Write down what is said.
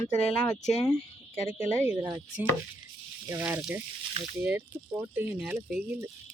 எல்லாம் வச்சேன், கிடைக்கல. இதில் வச்சேன். இங்கே பாருங்க, அதை எடுத்து போட்டு என்னால் வெயில்.